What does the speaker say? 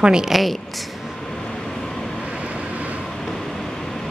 28.